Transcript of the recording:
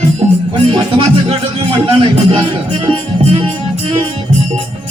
पण महत्वाचं गट तुम्ही म्हटला नाही गोंधळातलं.